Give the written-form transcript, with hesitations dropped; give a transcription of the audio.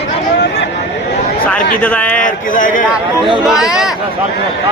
सारखी इथंच आहे.